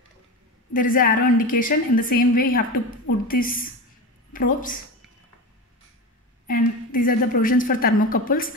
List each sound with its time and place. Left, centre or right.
0.7 s a woman's voice: left
6.4 s a woman's voice: left